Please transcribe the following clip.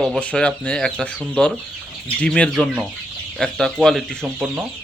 অবশ্যই আপনি একটা সুন্দর ডিমের জন্য একটা কোয়ালিটি সম্পন্ন।